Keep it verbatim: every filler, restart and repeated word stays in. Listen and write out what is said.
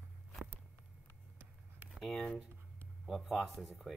and Laplace's equation.